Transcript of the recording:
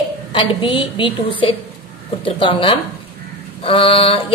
And B, B2 set கொடுத்துருக்காங்க.